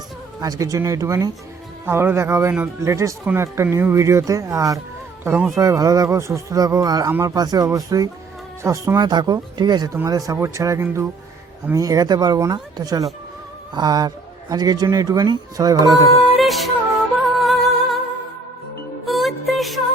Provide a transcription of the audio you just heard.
আজকের জন্য এইটুখানি। আবারও দেখা হবে লেটেস্ট কোনো একটা নিউ ভিডিওতে। আর ততক্ষণ সবাই ভালো থাকো, সুস্থ থাকো, আর আমার পাশে অবশ্যই সবসময় থাকো, ঠিক আছে? তোমাদের সাপোর্ট ছাড়া কিন্তু আমি এগাতে পারবো না। তো চলো, আর আজকের জন্য এইটুখানি, সবাই ভালো থাকো। সবার উৎসব।